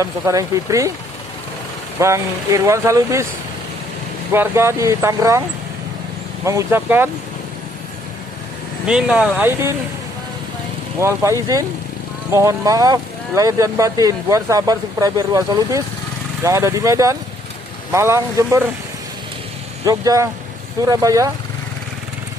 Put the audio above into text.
Saudara Fitri, Bang Irwan Salubis, keluarga di Tangerang mengucapkan minal aidin wal faizin, mohon maaf lahir dan batin buat sahabat subscriber Irwan Salubis yang ada di Medan, Malang, Jember, Jogja, Surabaya.